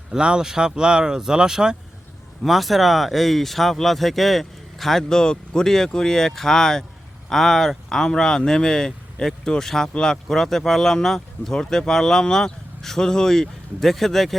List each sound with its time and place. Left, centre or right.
0.1 s speech: centre
2.5 s speech: centre